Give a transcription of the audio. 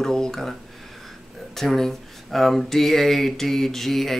Kind of tuning. D, A, D, G, A.